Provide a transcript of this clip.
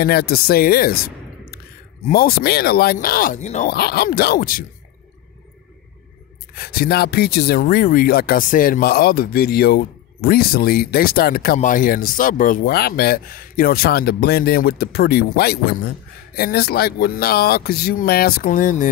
That to say this, most men are like, nah, you know, I'm done with you. See, now Peaches and ReeRee, like I said in my other video recently, they starting to come out here in the suburbs where I'm at, you know, trying to blend in with the pretty white women. And it's like, well, nah, because you masculine.